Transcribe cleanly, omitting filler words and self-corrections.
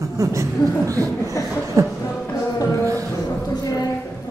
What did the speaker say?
Protože